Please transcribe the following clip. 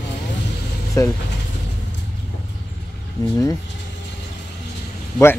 Bueno.